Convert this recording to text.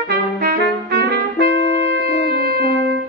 (no speech)